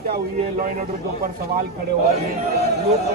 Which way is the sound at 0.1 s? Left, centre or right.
Right.